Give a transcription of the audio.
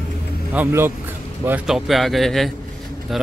हम लोग bus stop पे आ गए हैं।